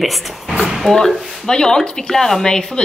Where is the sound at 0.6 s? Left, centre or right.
Centre.